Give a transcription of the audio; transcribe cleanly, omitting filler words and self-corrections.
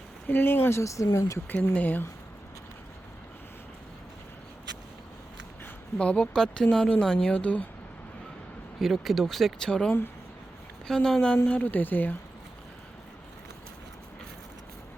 힐링하셨으면 좋겠네요. 마법 같은 하루는 아니어도 이렇게 녹색처럼 편안한 하루 되세요.